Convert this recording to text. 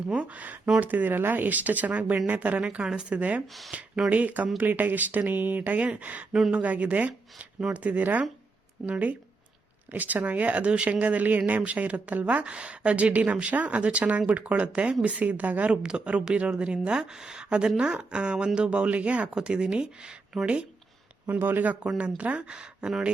ನೋಡ್ತಿದ್ದೀರಲ್ಲ, ಎಷ್ಟು ಚೆನ್ನಾಗಿ ಬೆಣ್ಣೆ ಥರನೇ ಕಾಣಿಸ್ತಿದೆ ನೋಡಿ. ಕಂಪ್ಲೀಟಾಗಿ ಎಷ್ಟು ನೀಟಾಗಿ ನುಣ್ಣಗಾಗಿದೆ ನೋಡ್ತಿದ್ದೀರಾ ನೋಡಿ, ಎಷ್ಟು ಚೆನ್ನಾಗಿ. ಅದು ಶೇಂಗಾದಲ್ಲಿ ಎಣ್ಣೆ ಅಂಶ ಇರುತ್ತಲ್ವ, ಜಿಡ್ಡಿನ ಅಂಶ, ಅದು ಚೆನ್ನಾಗಿ ಬಿಟ್ಕೊಳ್ಳುತ್ತೆ ಬಿಸಿ ಇದ್ದಾಗ ರುಬ್ಬಿರೋದ್ರಿಂದ. ಅದನ್ನು ಒಂದು ಬೌಲಿಗೆ ಹಾಕೋತಿದ್ದೀನಿ ನೋಡಿ. ಒಂದು ಬೌಲಿಗೆ ಹಾಕ್ಕೊಂಡ ನಂತರ ನೋಡಿ.